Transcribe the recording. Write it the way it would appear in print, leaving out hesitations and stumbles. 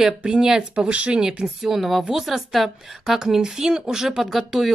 Принять повышение пенсионного возраста, как Минфин уже подготовил.